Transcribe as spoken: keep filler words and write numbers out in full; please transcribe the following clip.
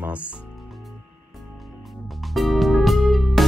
ます。